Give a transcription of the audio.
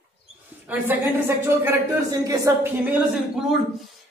And secondary sexual characters in case of females include